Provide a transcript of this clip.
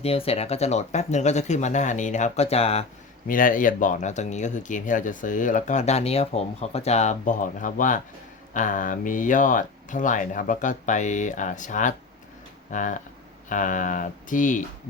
New เสร็จแล้วก็จะโหลดแป๊บหนึ่งก็จะขึ้นมาหน้านี้นะครับ ก็จะมีรายละเอียดบอกนะตรงนี้ก็คือเกมที่เราจะซื้อ แล้วก็ด้านนี้ครับผมเขาก็จะบอกนะครับว่ามียอดเท่าไหร่นะครับ แล้วก็ไปชาร์จ ที่